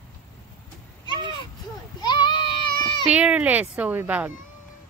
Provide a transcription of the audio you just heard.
Fearless Zoe Bag.